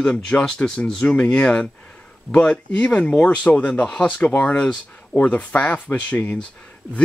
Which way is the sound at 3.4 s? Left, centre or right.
Left.